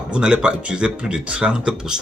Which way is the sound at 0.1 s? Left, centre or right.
Right.